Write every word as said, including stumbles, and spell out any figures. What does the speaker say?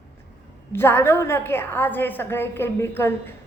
जाणवलं की आज हे सगळे केमिकल.